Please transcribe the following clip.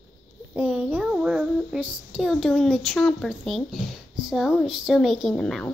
There you go. We're still doing the chomper thing, so we're still making the mouth.